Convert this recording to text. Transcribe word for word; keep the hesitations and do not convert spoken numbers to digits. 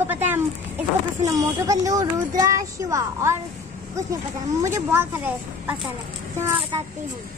पता है इसको पसंद है मोटू पतलू, रुद्रा, शिवा और कुछ नहीं पसंद। मुझे बहुत सारे पसंद है, तो मैं बताती हूँ।